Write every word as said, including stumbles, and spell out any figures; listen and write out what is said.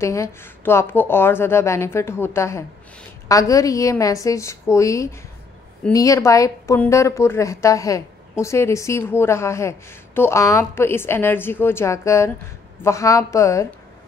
हैं तो आपको और ज़्यादा बेनिफिट होता है। अगर ये मैसेज कोई नियर बाय पंढरपुर रहता है, उसे रिसीव हो रहा है, तो आप इस एनर्जी को जाकर वहाँ पर।